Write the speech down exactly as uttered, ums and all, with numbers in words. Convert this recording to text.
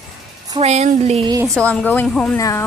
Friendly. So I'm going home now.